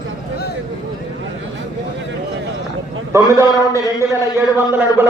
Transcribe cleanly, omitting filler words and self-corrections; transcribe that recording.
9వ round 2700 అడుగుల.